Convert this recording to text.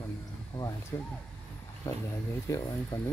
Còn có vài chiếc. Vậy để giới thiệu anh phần.